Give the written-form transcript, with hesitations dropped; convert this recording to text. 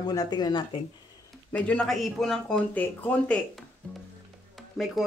Muna tingnan natin. Medyo nakaipon ng konti. Konti. May konti.